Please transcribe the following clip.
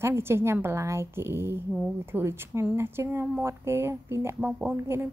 ខាន់គេចេះញ៉ាំបន្លែគេងូគេធ្វើដូចឆ្ងាញ់ណាស់ចឹងមាត់គេពីអ្នកបងប្អូនគេនឹង។